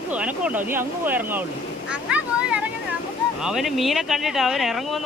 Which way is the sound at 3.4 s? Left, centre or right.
Centre.